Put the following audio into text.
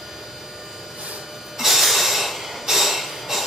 (no speech)